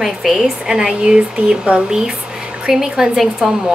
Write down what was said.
My face, and I use the Belif Creamy Cleansing Foam